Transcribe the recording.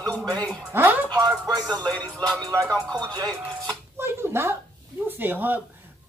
New babe. Huh? Heartbreaker ladies love me like I'm Cool J. Well, you not. You say heart.